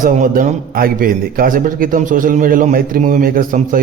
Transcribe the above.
సంవర్ధనం ఆగిపోయింది. కాసేపటి క్రితం సోషల్ మీడియాలో మైత్రి మూవీ మేకర్స్ సంస్థ.